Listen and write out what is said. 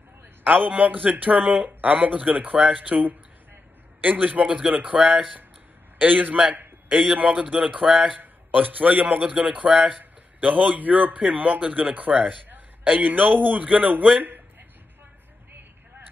Our market's in turmoil. Our market's going to crash too. English market's going to crash. Asian market's going to crash. Australia market's going to crash. The whole European market's going to crash. And you know who's going to win?